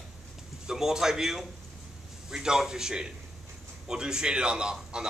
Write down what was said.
The Multiview, we don't do shaded. We'll do shaded on the